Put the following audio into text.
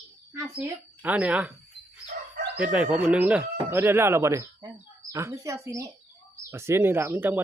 50 เอาเนี่ย อ่ะ เฮ็ดไว้ผมอันหนึ่งเด้อ เอา ได้แล้วล่ะบ่นี่ อ่ะ หรือสิเอาสีนี้ เอาสีนี้ล่ะ มันจังบ่